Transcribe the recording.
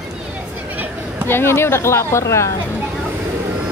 Yang ini udah kelaparan.